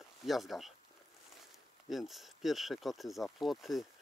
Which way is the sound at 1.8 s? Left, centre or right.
Centre.